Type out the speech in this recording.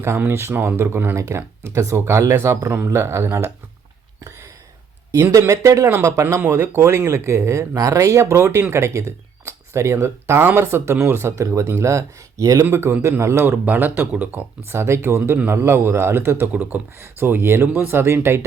காம்பினேஷனாக வந்திருக்கும்னு நினைக்கிறேன். ஸோ காலைல சாப்பிட்றோம்ல, அதனால் இந்த மெத்தடில் நம்ம பண்ணும்போது கோழிங்களுக்கு நிறைய புரோட்டீன் கிடைக்கிது. சரி, அந்த தாமர சத்துன்னு ஒரு சத்து இருக்குது பார்த்தீங்களா, எலும்புக்கு வந்து நல்ல ஒரு பலத்தை கொடுக்கும், சதைக்கு வந்து நல்ல ஒரு அழுத்தத்தை கொடுக்கும். ஸோ எலும்பும் சதையும் டைட்டாக.